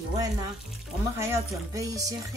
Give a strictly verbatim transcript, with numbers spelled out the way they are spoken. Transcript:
以外呢，我们还要准备一些黑。